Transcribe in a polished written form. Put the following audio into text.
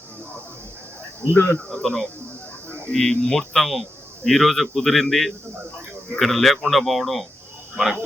అతను ఈ ముహూర్తం ఈరోజు కుదిరింది. ఇక్కడ లేకుండా పోవడం మనకు.